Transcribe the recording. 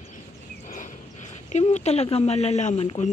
Di mo talaga malalaman kung